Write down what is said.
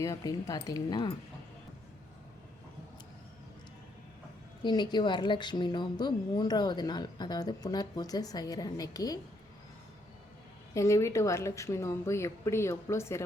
அப்படின்னு பார்த்தீங்கன்னா, இன்றைக்கி வரலட்சுமி நோன்பு மூன்றாவது நாள், அதாவது புனர்பூஜை செய்கிற அன்னைக்கு. எங்கள் வீட்டு வரலட்சுமி நோன்பு எப்படி எவ்வளோ.